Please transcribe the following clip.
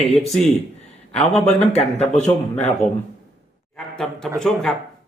FC เอามาเบิ่งน้ำกันท่านผู้ชมนะครับผม ครับท่านผู้ชมครับ